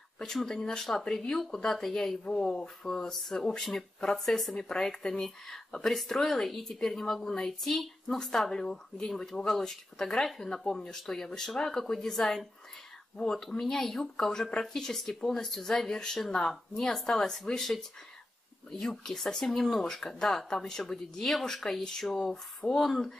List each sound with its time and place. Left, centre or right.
0.2 s speech: centre
2.2 s speech: centre